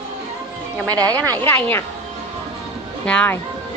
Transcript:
Giờ mẹ để cái này ở đây nha. Rồi.